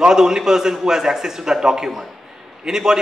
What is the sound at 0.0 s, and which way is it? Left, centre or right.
A man's voice, centre.